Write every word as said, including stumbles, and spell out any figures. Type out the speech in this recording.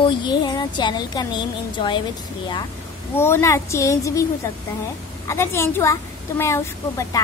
तो ये है ना चैनल का name enjoy with Shreya. वो ना चेंज भी हो सकता है, अगर चेंज हुआ तो मैं उसको बता।